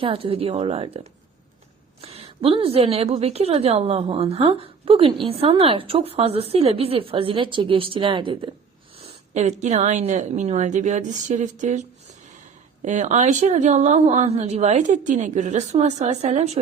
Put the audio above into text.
Diyorlardı. Bunun üzerine Ebu Bekir radıyallahu anh'a bugün insanlar çok fazlasıyla bizi faziletçe geçtiler dedi. Evet, yine aynı minvalde bir hadis-i şeriftir. Ayşe radıyallahu anh'ın rivayet ettiğine göre Resulullah sallallahu aleyhi ve sellem şöyle